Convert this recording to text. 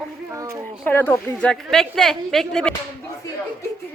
Para toplayacak. Bekle, bekle, bekle.